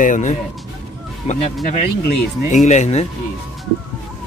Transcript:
Né? É. Na verdade, inglês, né? Inglês, né? Isso.